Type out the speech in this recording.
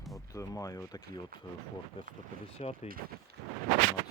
От маю такий от Ford F-150. 12.